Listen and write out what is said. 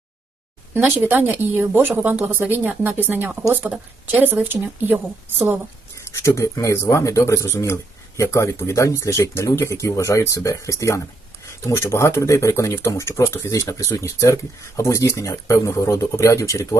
Наші вітання і Божого вам благословіння на пізнання Господа через вивчення Його Слова. Щоб ми з вами добре зрозуміли, яка відповідальність лежить на людях, які вважають себе християнами. Тому що багато людей переконані в тому, що просто фізична присутність в церкві або здійснення певного роду обрядів чи ритуалів.